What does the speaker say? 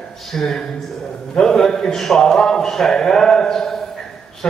السي نجيب ولكن الشعراء والشاعرات.